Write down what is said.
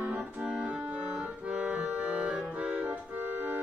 (no speech)